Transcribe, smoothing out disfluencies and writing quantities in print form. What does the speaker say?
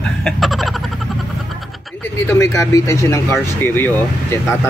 And then dito may kabitan siya ng car stereo. Oh.